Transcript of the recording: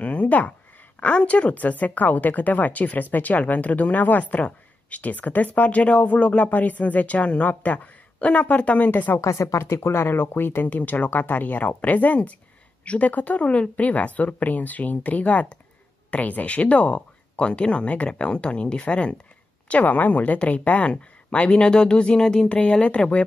Da, am cerut să se caute câteva cifre special pentru dumneavoastră. Știți câte spargeri au avut loc la Paris în 10 ani noaptea, în apartamente sau case particulare locuite în timp ce locatarii erau prezenți? Judecătorul îl privea surprins și intrigat. 32, continuă Maigret pe un ton indiferent. Ceva mai mult de 3 pe an. Mai bine de o duzină dintre ele trebuie